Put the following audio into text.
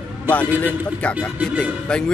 và đi lên tất cả các cái tỉnh Tây Nguyên.